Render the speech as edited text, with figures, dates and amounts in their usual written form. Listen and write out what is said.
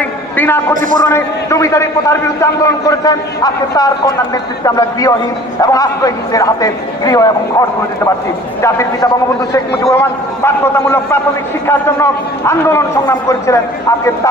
বিনা ক্ষতিপূরণে জমিদারি প্রথার বিরুদ্ধে আন্দোলন করেছেন। আজকে তার কন্যার নেতৃত্বে আমরা গৃহহীন এবং আশ্রয়হীনদের হাতে গৃহ এবং ঘর তুলে দিতে পারছি। জাতির পিতা বঙ্গবন্ধু শেখ মুজিবুর রহমান বাধ্যতামূলক প্রাথমিক শিক্ষার জন্য আন্দোলন সংগ্রাম করেছিলেন। আজকে।